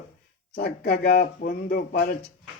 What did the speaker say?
చక్కగా పొందుపరచి.